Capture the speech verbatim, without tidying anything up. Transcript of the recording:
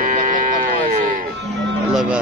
الله يبارك.